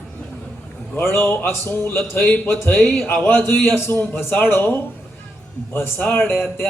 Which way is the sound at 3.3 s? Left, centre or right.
Left.